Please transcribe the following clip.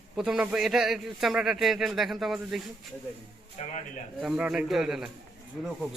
প্রথম নম্বর এটা একটু চামড়াটা টেনে টেনে দেখান তো আমাদের দেখি। চামড়া অনেক ঢেলা ঢেলা। ঝুলো খুব।